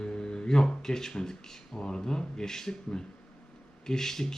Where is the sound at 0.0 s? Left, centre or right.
Left.